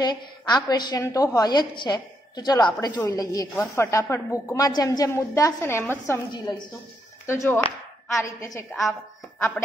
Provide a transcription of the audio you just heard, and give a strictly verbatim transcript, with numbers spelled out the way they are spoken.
આ ક્વેશ્ચન તો હોય જ છે. તો ચલો આપણે જોઈ લઈએ એકવાર ફટાફટ. બુકમાં જેમ જેમ મુદ્દા હશે ને એમ જ સમજી લઈશું. તો જો, આ રીતે છે કે આ આપણે.